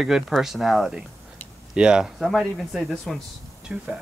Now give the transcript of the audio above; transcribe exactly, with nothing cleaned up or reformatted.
Good personality. Yeah. Some might even say this one's too fast.